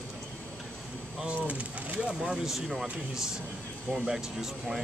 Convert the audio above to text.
Yeah, Marvin's, I think he's going back to just playing.